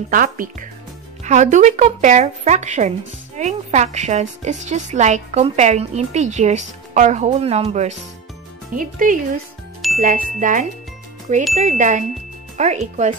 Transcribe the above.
Topic. How do we compare fractions? Comparing fractions is just like comparing integers or whole numbers. We need to use less than, greater than, or equal.